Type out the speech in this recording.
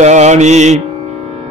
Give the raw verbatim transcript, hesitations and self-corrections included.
தானே.